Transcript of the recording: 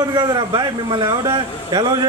కాదురా అబ్బాయి, మిమ్మల్ని ఎవడ ఎలా.